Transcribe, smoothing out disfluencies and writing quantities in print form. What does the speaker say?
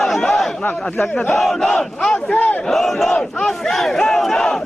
అట్లా.